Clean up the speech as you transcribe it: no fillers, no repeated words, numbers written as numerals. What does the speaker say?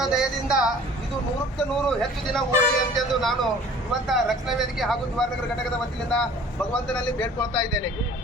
ದಯದಿಂದ ಇದು 100ಕ್ಕೆ 100 ಹೆಚ್ಚು ದಿನ ಓಡಲಿ ಅಂತೆಂದು ನಾನು ಇವತ್ತ ರಕ್ಷಣಾ ವೇದಿಕೆ ಹಾಗೂ ಜವಾಹರ್ ನಗರ ಘಟಕದ ವತಿಯಿಂದ ಭಗವಂತನಲ್ಲಿ ಬೇಡ್ಕೊಳ್ತಾ ಇದ್ದೇನೆ.